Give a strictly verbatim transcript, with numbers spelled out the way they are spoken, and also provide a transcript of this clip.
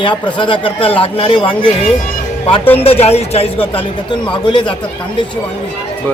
या प्रसादाकरता लागणारे वांगे हे पाटोंद जाळी चाळीसगाव तालुक्यातून मागवले जातात, खानदेशी वांगे.